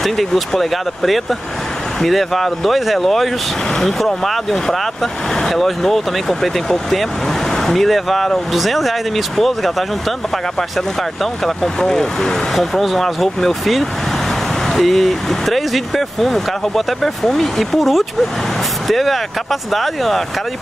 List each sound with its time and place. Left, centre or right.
0.0 s speech: centre
11.4 s speech: centre